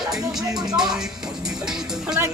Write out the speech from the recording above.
Hôm nay.